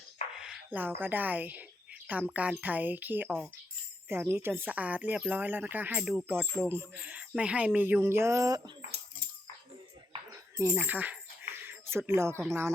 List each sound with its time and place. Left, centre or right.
0.3 s a sound: centre
0.7 s a woman's voice: right
6.0 s speech: centre
6.2 s speech: centre
7.0 s speech: centre; by 8.5 s right
10.8 s a sound: right